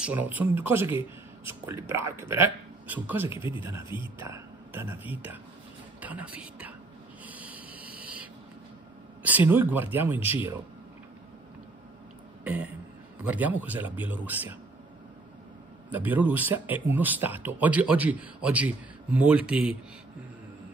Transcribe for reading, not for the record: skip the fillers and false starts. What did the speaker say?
Sono cose che sono quelli bravi, sono cose che vedi da una vita, da una vita, da una vita. Se noi guardiamo in giro, guardiamo cos'è la Bielorussia. La Bielorussia è uno Stato. Oggi molti